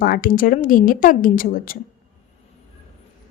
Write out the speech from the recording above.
పాటించడం దీన్ని తగ్గించవచ్చు.